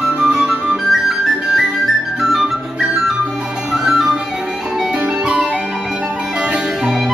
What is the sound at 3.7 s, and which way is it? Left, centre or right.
Music, centre.